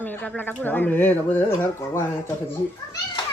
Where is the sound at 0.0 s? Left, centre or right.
Centre.